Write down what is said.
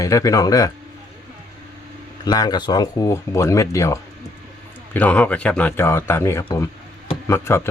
เด้อพี่น้องเด้อ ล่างกับสองคู่บนเม็ดเดียว พี่น้องเฮาก็แคปหน้าจอตามนี้ครับผม มักชอบ